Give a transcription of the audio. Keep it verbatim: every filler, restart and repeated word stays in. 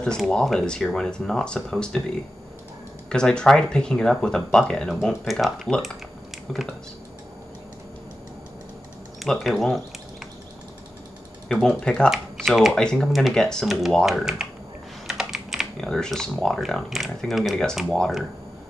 This lava is here when it's not supposed to be. 'Cause I tried picking it up with a bucket and it won't pick up. Look. Look at this. Look, it won't. It won't pick up. So I think I'm gonna get some water. Yeah, there's just some water down here. I think I'm gonna get some water.